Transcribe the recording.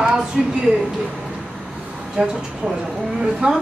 Az çünkü cacık çok olacak. Tamam.